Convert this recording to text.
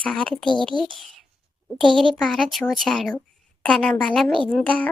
తేరిపార చూచాడు. తన బలం ఎంత